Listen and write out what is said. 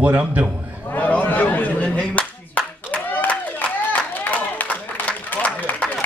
What I'm doing. What I'm doing in the name of Jesus.